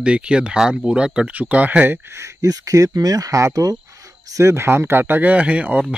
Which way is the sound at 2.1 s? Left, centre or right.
Right.